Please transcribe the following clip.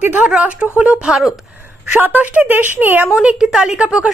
শক্তিধর রাষ্ট্র হল ভারত। 27টি দেশ নিয়ে এমন একটি তালিকা প্রকাশ।